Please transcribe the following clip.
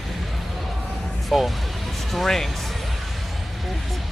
Oh, strength.